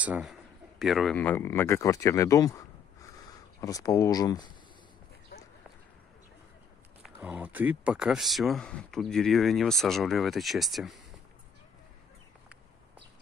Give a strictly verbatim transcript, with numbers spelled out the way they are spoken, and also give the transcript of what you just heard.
Первый многоквартирный дом расположен. Вот, и пока все, тут деревья не высаживали в этой части.